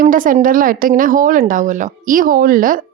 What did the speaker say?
ഇതിന്റെ സെൻറ്ററിലായിട്ട് ഇങ്ങനെ ഹോൾ ഉണ്ടാവുമല്ലോ, ഈ ഹോളിൽ